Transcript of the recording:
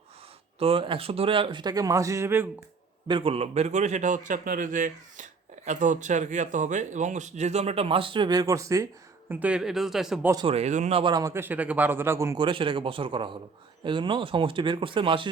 তো 100 ধরে সেটাকে মাস হিসেবে বের করলো, বের করে সেটা হচ্ছে আপনার এই যে এত হচ্ছে আর কি, এত হবে। এবং যেহেতু আমরা একটা মাস হিসেবে বের করছি, কিন্তু এটা তো চাইছে বছরে, এই জন্য আবার আমাকে সেটাকে 12 দ্বারা গুণ করে সেটাকে বছর করা হলো। এই জন্য সমষ্টি বের করছে মাস।